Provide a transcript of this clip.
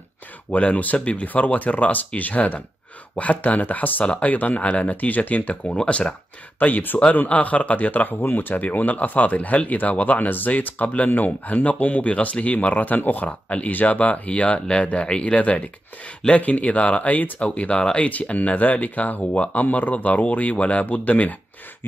ولا نسبب لفروة الرأس إجهادا، وحتى نتحصل أيضا على نتيجة تكون أسرع. طيب، سؤال آخر قد يطرحه المتابعون الأفاضل: هل إذا وضعنا الزيت قبل النوم هل نقوم بغسله مرة أخرى؟ الإجابة هي لا داعي إلى ذلك، لكن إذا رأيت أو إذا رأيت أن ذلك هو أمر ضروري ولا بد منه،